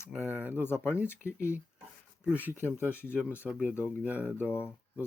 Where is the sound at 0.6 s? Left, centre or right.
Left.